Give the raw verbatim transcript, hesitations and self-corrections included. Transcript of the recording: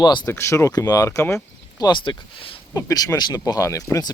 Пластик з широкими арками. Пластик, ну, більш-менш непоганий. В принципі,